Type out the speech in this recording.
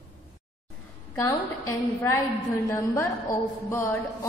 Count and write the number of bird.